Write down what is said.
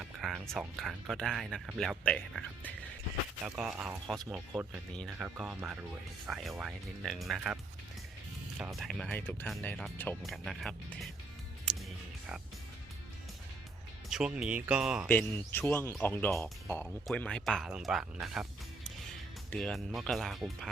ครั้ง 2 ครั้งก็ได้นะครับ แล้วแต่นะครับ แล้วก็เอา Osmocote แบบนี้นะครับ ก็มาโรยใส่เอาไว้นิดนึงนะครับ เราถ่ายมาให้ทุกท่านได้รับชมกันนะครับ นี่ครับ ช่วงนี้ก็เป็นช่วงออกดอกของกล้วยไม้ป่าต่างๆนะครับ เดือนมกราคมภา